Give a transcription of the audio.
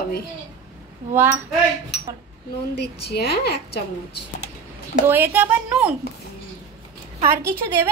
বাহ, নুন দিচ্ছি, হ্যাঁ, 1 চামচ। দইয়েতে আবার নুন, আর কিছু দেবে?